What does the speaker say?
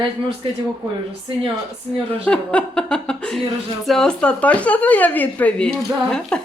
Навіть можна сказати його кольору. Синьо-рожева. Синьо-рожева. Це остаточна твоя відповідь? Ну да.